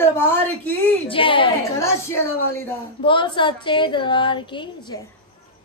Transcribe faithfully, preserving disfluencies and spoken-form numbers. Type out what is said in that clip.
दरबार की जय। करा शेरा वाली दा। बोल सच्चे दरबार की जय।